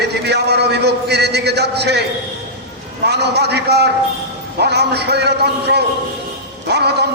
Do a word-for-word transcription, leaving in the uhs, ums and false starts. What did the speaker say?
পৃথিবী আবারও বিভক্তির দিকে যাচ্ছে। মানবাধিকার বনাম স্বৈরতন্ত্র, গণতন্ত্র।